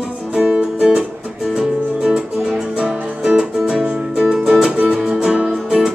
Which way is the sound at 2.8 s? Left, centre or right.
Centre.